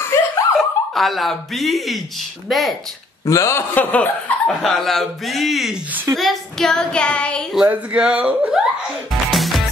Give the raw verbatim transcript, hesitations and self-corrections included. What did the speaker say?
A la beach. Bitch. No, a la beach. Let's go, guys. Let's go.